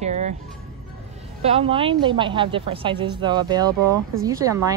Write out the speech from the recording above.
Here. But online they might have different sizes though available, because usually online